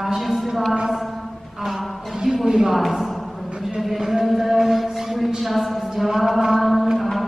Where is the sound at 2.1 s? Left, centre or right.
Centre.